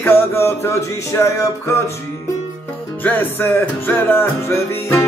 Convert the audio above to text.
Kogo to dzisiaj obchodzi, że se, że la, że wi.